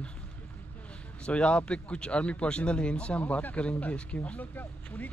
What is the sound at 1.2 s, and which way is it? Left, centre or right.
A man's voice, left.